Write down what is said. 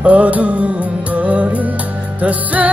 어두운 거리 더.